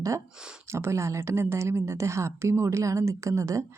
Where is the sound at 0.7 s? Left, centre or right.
Right.